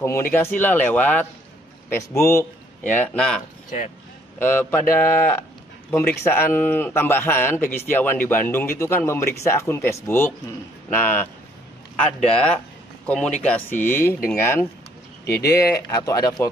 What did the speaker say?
Komunikasilah lewat Facebook ya. Nah, chat. Pada pemeriksaan tambahan Pegi Setiawan di Bandung itu kan memeriksa akun Facebook. Nah, ada komunikasi dengan Dede atau ada